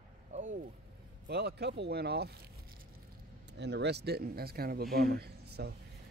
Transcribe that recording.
Oh, well, a couple went off and the rest didn't. That's kind of a bummer. So.